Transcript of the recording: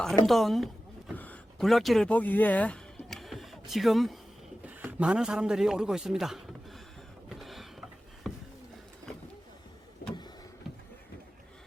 아름다운 군락지를 보기 위해 지금 많은 사람들이 오르고 있습니다.